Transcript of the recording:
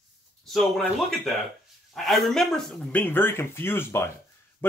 So when I look at that, I remember being very confused by it. But